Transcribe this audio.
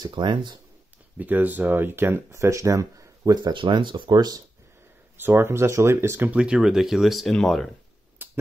Lands, because you can fetch them with fetch lands, of course. So Arcum's Astrolabe is completely ridiculous in Modern.